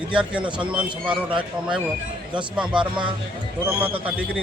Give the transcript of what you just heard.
વિદ્યાર્થીઓનો સન્માન સમારોહ રાખવામાં આવ્યો. 10મા, 12મા ધોરણમાં તથા ડિગ્રી.